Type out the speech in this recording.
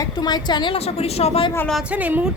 Back to my channel. আশা করি সবাই ভালো আছেন। এই মুহূর্তে।